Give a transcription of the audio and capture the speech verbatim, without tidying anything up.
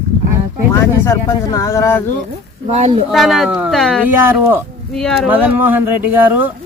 మాజీ సర్పంచ్ నాగరాజు, వాళ్ళు విఆర్ఓ మదన్ మోహన్ రెడ్డి గారు.